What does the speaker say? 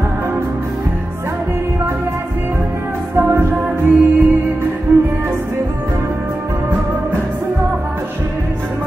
Забери в объятия мне свой жаркий, не сбегу. Снова жизнь.